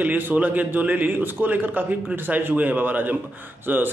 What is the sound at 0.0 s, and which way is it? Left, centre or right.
A man's voice, right.